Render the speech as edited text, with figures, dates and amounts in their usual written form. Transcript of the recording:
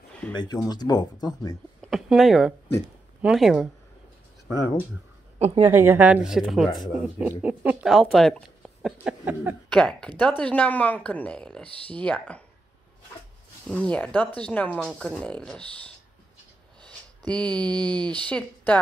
Een beetje ondersteboven, toch? Nee. Nee hoor. Nee. Nee hoor. Is waar hoor. Ja, die zit goed. Altijd. Kijk, dat is nou Manke Nelis. Ja. Ja, dat is nou Manke Nelis. Die zit daar.